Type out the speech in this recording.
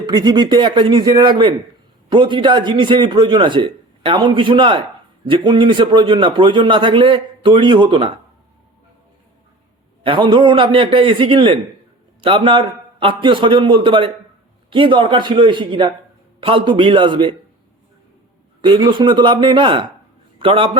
পৃথিবীতে একটা জিনিস জেনে রাখবেন, প্রতিটা জিনিসেরই প্রয়োজন আছে। এমন কিছু নয় যে কোন জিনিসের প্রয়োজন না, প্রয়োজন না থাকলে তৈরি হতো না। এখন ধরুন আপনি একটা এসি কিনলেন, তা আপনার আত্মীয় স্বজন বলতে পারে কি দরকার ছিল এসি কেনার, ফালতু বিল আসবে। তো এগুলো শুনে তো লাভ নেই না, কারণ আপনার।